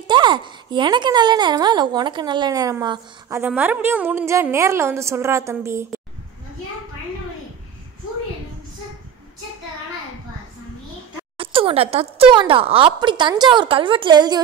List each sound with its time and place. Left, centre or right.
0.0 s speech: centre
11.3 s speech: centre